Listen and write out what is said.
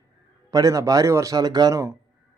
పడిన భారీ వర్షాలకు గాను.